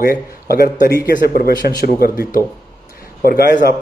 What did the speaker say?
अगर तरीके से प्रिपरेशन शुरू कर दी तो। और गाइस, आप।